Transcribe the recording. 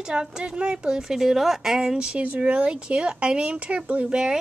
Adopted my Bloofadoodle and she's really cute. I named her Blueberry.